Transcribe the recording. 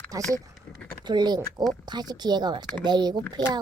다시 돌리고 다시 기회가 왔어. 내리고 피하고.